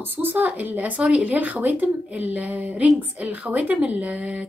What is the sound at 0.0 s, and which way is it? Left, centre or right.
Speech, right.